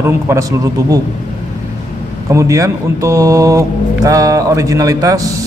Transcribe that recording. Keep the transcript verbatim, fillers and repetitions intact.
Kepada seluruh tubuh. Kemudian untuk uh, originalitas.